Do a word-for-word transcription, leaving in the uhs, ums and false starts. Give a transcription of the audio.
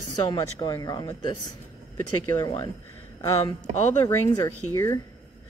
So much going wrong with this particular one. Um, all the rings are here.